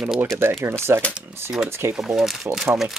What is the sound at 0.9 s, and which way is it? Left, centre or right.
Speech, right.